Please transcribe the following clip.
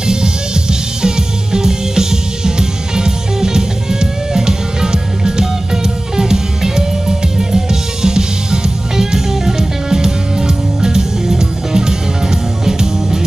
(no speech)